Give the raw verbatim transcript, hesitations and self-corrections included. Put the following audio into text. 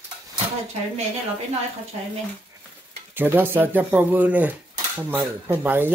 เขาใช้เมย์เนี่ยเราไปน้อยเขาใช้เมย์ จะได้ใส่จะประมือเลยทำไมทำไม。